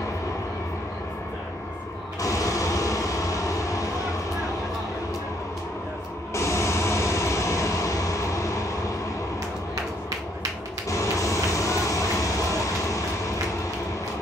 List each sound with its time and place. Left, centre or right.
2.2 s vehicle: left
6.3 s vehicle: left
10.9 s vehicle: left